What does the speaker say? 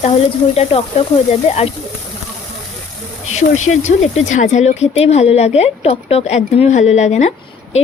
তাহলে ঝোলটা টকটক হয়ে যাবে। আর সর্ষের ঝোল একটু ঝাঝালো খেতেই ভালো লাগে, টকটক একদমই ভালো লাগে না।